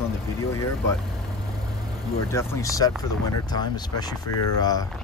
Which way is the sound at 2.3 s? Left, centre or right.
Centre.